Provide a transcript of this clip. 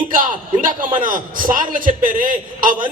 ఇంకా ఇందాక మన సార్లు చెప్పారే అవన్నీ.